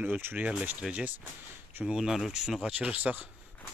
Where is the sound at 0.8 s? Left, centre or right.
Centre.